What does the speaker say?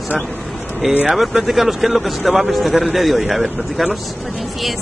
A ver, platícanos qué es lo que se te va a festejar el día de hoy. A ver, platícanos. Pues mi fiesta.